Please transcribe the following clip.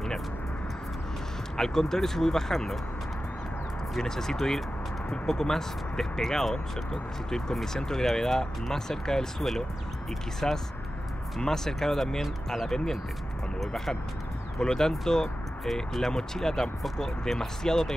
Caminar. Al contrario, si voy bajando, yo necesito ir un poco más despegado, ¿cierto? Necesito ir con mi centro de gravedad más cerca del suelo y quizás más cercano también a la pendiente cuando voy bajando. Por lo tanto, la mochila tampoco demasiado pegada.